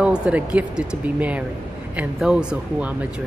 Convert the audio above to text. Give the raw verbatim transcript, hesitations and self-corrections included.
Those that are gifted to be married, and those are who I'm addressing.